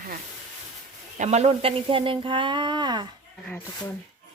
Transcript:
ค่ะ เดี๋ยวมาลุ้นกันอีกเทื่อนึงค่ะ ค่ะทุกคน